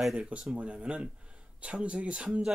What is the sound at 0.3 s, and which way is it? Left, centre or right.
Speech, centre.